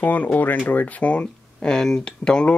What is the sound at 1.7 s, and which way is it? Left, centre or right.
Speech, centre.